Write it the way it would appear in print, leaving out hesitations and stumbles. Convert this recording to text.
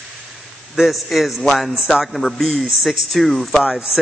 This is lens stock number B6256.